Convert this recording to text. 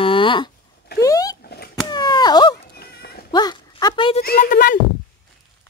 Tiga. Oh, wah, apa itu teman-teman?